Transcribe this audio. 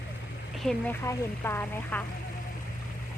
เห็นไหมคะ เห็นปลาไหมคะ?